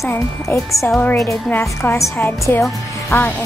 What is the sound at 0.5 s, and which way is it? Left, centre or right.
A woman's voice, left.